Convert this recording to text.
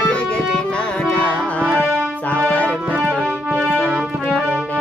बेगबे ना डार, साबरमती के संत।